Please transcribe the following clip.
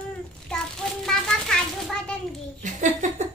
তখন বাবা কাজু বাদাম দিয়েছে।